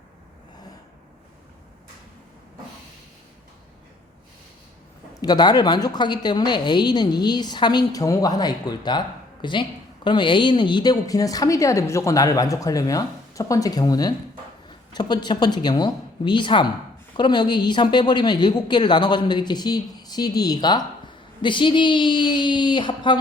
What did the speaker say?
그러니까 나를 만족하기 때문에 A는 2, 3인 경우가 하나 있고 일단, 그지? 그러면 A는 2 되고 B는 3이 돼야 돼, 무조건 나를 만족하려면. 첫 번째 경우는 첫 번째 경우 2, 3. 그러면 여기 2, 3 빼버리면 7개를 나눠 가지면 되겠지. C, D, E가. 근데 CD 합한